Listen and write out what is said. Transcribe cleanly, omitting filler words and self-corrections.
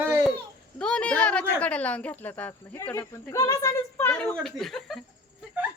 दोन्ही दाराच्या कड्या लावून घेतल्या आत, इकडं पण तिकडं पण. उघडती.